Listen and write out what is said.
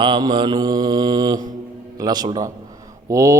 ஆமனூ நல்லா சொல்கிறான். ஓ.